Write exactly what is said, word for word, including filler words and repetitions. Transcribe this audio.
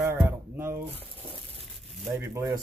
I don't know. Baby Bliss.